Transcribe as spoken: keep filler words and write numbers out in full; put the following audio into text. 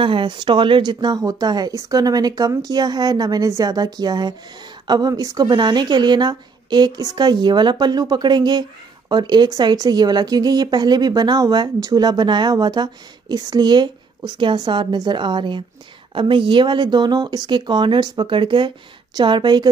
है, स्टॉलर जितना होता है, इसको ना मैंने कम किया है ना मैंने ज़्यादा किया है। अब हम इसको बनाने के लिए ना एक इसका ये वाला पल्लू पकड़ेंगे और एक साइड से ये वाला, क्योंकि ये पहले भी बना हुआ है, झूला बनाया हुआ था, इसलिए उसके आसार नज़र आ रहे हैं। अब मैं ये वाले दोनों इसके कॉर्नर्स पकड़ के चारपाई का।